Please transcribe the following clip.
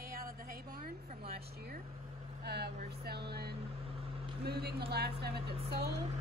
Out of the hay barn from last year. We're selling, moving the last of it that's sold.